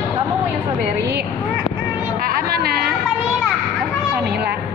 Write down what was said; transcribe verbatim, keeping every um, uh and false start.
Kamu mau yang strawberry? A A mana? Vanilla. Oh, vanilla.